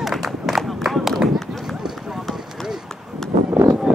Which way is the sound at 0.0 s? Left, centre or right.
Centre.